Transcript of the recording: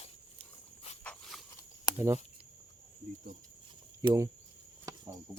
Ano? Dito. Yung Parang.